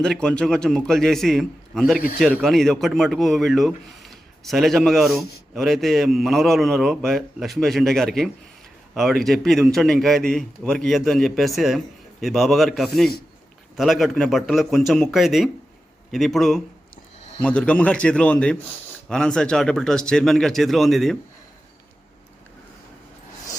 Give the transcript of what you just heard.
అందరికి కొంచెం కొంచెం ముక్కలు చేసి అందరికి ఇచ్చారు. కానీ ఇది ఒక్కటి మటుకు వీళ్ళు శైలజమ్మ గారు ఎవరైతే మనవరాలు ఉన్నారో లక్ష్మీబాయి షిండే గారికి, ఆవిడకి చెప్పి ఇది ఉంచండి, ఇంకా ఇది ఎవరికి ఇవ్వద్దు అని చెప్పేసి ఇది బాబాగారి కఫ్ని తల కట్టుకునే బట్టలో కొంచెం ముక్క ఇది ఇప్పుడు మా దుర్గమ్మ గారి చేతిలో ఉంది, Anand Sai charitable trust chairman గారి చేతిలో ఉంది ఇది.